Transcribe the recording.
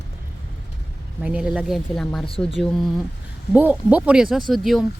May nilalagyan sila mar sodium. Bo por eso sodium.